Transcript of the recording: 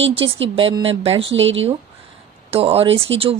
Inches की मैं belt ले रही हूँ। तो और इसकी जो